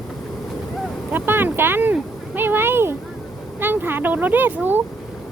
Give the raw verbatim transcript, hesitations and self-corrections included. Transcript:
กลับบ้านกัน ไม่ไหว นั่งถาโดนรถเด้สู